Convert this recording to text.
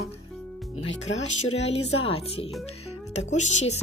Найкращу реалізацію. Також ще